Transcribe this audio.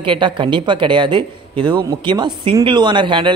கேட்டால் கண்டிப்பாக கிடையாது. இதுவும் முக்கியமாக single owner handle.